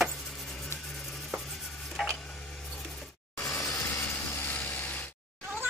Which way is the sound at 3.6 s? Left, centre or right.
Left.